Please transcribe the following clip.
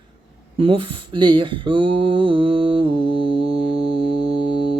মুফলিহুন।